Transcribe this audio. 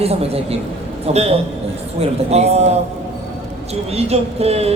한희성 병장님 처음부터 네. 소개를 부탁드리겠습니다. 지금 이정태.